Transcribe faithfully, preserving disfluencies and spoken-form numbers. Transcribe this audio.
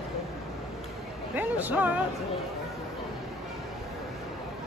Finish line.